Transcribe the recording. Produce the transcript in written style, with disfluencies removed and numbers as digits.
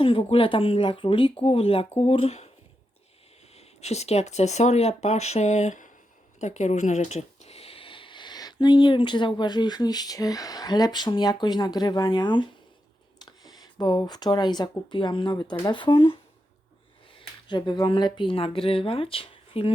W ogóle tam dla królików, dla kur. Wszystkie akcesoria, pasze, takie różne rzeczy. No i nie wiem, czy zauważyliście lepszą jakość nagrywania, bo wczoraj zakupiłam nowy telefon, żeby wam lepiej nagrywać.